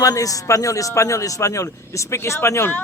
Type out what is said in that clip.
Man, Espanyol, Espanyol, Espanyol. Speak Espanyol.